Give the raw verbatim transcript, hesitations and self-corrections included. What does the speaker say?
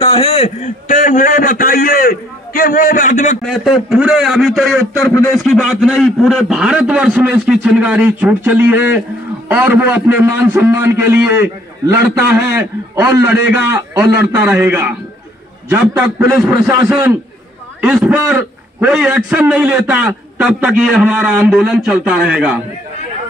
है तो वो बताइए कि वो अधिवक्ता तो पूरे, अभी तो ये उत्तर प्रदेश की बात नहीं, पूरे भारतवर्ष में इसकी चिंगारी छूट चली है और वो अपने मान सम्मान के लिए लड़ता है और लड़ेगा और लड़ता रहेगा। जब तक पुलिस प्रशासन इस पर कोई एक्शन नहीं लेता तब तक ये हमारा आंदोलन चलता रहेगा।